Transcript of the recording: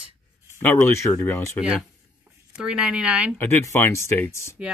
Not really sure, to be honest with you. $3.99. I did find states.